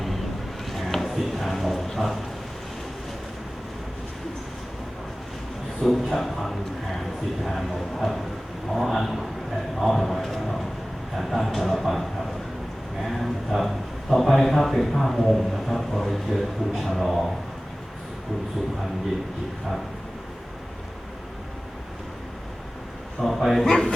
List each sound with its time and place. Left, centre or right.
0.7 s a sound: centre
5.8 s speech: centre
13.0 s a sound: centre
14.1 s speech: centre
23.2 s speech: centre
23.6 s a man's voice: centre